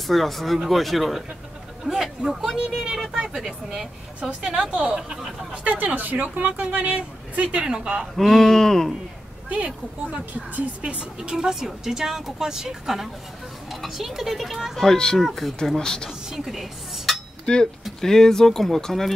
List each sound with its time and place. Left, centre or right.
0.0 s speech: centre
5.5 s speech: right
8.2 s speech: centre
10.1 s speech: right
11.1 s speech: centre
14.8 s speech: centre
15.1 s speech: centre
15.8 s speech: centre
16.3 s dishes: centre
17.5 s speech: centre